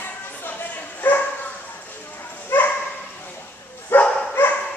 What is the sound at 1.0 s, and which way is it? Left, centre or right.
Dog, left.